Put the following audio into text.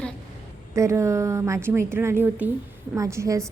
तर माझी मैत्रीण आली होती. माझी हेअर.